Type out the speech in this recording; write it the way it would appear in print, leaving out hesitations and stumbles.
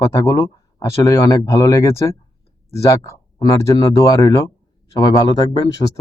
কথাগুলো আসলেই অনেক ভালো লেগেছে। যাক, ওনার জন্য দোয়া রইল। সবাই ভালো থাকবেন, সুস্থ।